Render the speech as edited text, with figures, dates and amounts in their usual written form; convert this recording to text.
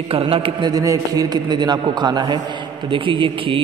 करना कितने दिन है, खीर कितने दिन आपको खाना है। तो देखिए ये खीर।